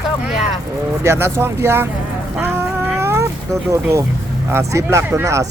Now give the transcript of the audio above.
สองเทื่อ โอ้ เดือนละสองเทื่อ ป๊าดโธ่ โธ่ โธ่ 10 หลักตัวนะ